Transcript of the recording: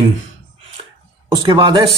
उसके बाद है।